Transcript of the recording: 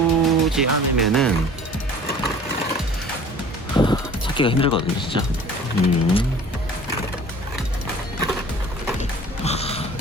않으면은 찾기가 힘들거든요, 진짜.